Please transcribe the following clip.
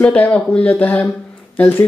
Type आपको मिल जाता है LCD।